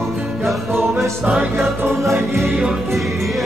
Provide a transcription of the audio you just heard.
Για το μεστάγια των Αγίων, Κύριε.